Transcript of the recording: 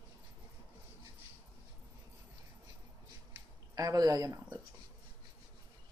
Jeg ved, jeg mangler.